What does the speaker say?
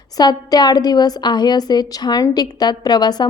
7 ते 8 दिवस आहे असे छान टिकतात. प्रवासा.